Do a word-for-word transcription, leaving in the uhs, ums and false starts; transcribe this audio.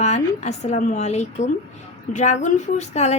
আসসালামু আলাইকুম। Dragon fruits colour.